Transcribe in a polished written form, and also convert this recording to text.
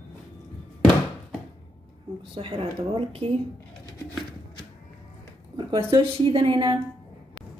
Waan kusoo xiraa daboolkii. Marka waa soo shiidanaynaa.